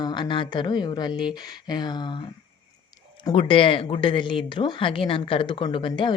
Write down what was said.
ಅನಾಥರು. ಇವರು ಅಲ್ಲಿ ಗುಡ್ಡದಲ್ಲಿ ಇದ್ದರು. ಹಾಗೆ ನಾನು ಕರೆದುಕೊಂಡು ಬಂದೆ.